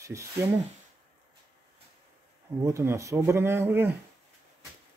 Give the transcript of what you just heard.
Систему. Вот она собранная уже.